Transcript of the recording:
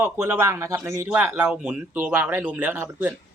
ควรระวังนะครับในกรณีที่ว่าเราหมุนตัววาล์วได้ลมแล้วนะครับเพื่อนๆ